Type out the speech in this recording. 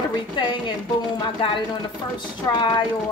Everything, and boom, I got it on the first try, or